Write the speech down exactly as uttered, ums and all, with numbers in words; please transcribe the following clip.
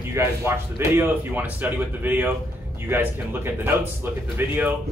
You guys watch the video. If you want to study with the video, you guys can look at the notes, look at the video.